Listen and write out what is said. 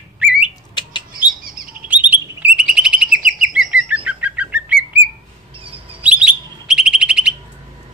(no speech)